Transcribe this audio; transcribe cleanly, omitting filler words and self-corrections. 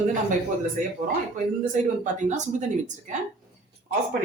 வந்து நம்ம இப்போ இதில் செய்ய போகிறோம். இப்போ இந்த சைடு வந்து பார்த்தீங்கன்னா சுடுதண்ணி வச்சுருக்கேன். ஆஃப் பண்ணி.